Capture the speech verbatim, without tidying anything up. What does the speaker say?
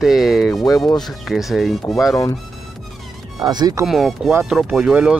Huevos que se incubaron, así como cuatro polluelos.